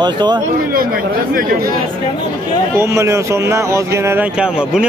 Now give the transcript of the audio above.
Tog'a? 10 milliondan. 10 million so'mdan ozginadan kam. Buni.